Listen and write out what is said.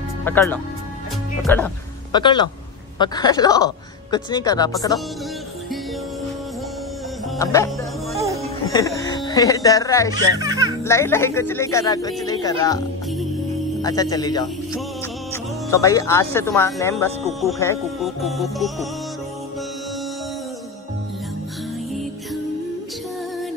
पकड़ लो पकड़ लो पकड़ लो पकड़ लो, कुछ नहीं कर रहा, पकड़ो। अबे ये डर रहा है क्या? नहीं नहीं कुछ नहीं कर रहा, कुछ नहीं कर रहा। अच्छा चली जाओ। तो भाई आज से तुम्हारा नेम बस कुकू है, कुकू कुकू कुकू।